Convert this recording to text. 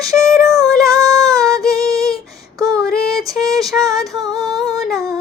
লাগে করেছে সাধনা।